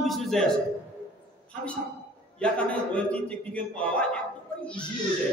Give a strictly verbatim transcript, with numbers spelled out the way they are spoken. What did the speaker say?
Business যাই আছে, ভাবি চাওক। ইয়াৰ কাৰণে ৰয়েলটি টেকনিকেল পোৱা একদম ইজি হৈ যায়।